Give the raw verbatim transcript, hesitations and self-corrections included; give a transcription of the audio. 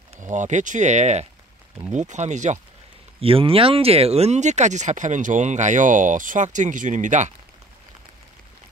어, 배추에 무 포함이죠. 영양제 언제까지 살포하면 좋은가요? 수확전 기준입니다.